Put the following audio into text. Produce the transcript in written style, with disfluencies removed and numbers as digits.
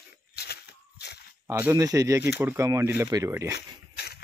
അതൊന്ന് ശരിയാക്കി കൊടുക്കാൻ വേണ്ടിയുള്ള പരിപാടിയാണ്.